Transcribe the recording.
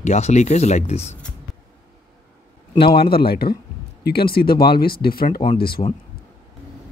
Gas leakage like this. Now another lighter. You can see the valve is different on this one.